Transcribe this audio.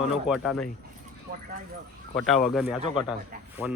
Quota નહીં, quota વગર. આ ચો કોટા?